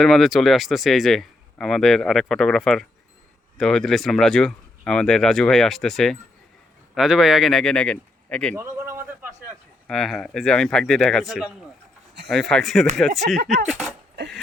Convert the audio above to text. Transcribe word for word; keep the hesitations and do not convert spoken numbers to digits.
এর মাঝে চলে আসতেছে এই যে আমাদের আরেক ফটোগ্রাফার তৌহিদুল ইসলাম রাজু, আমাদের রাজু ভাই আসতেছে। রাজু ভাই, again again again again. হ্যাঁ হ্যাঁ, এই যে আমি ফাঁক দিয়ে দেখাচ্ছি, আমি ফাঁক দিয়ে দেখাচ্ছি।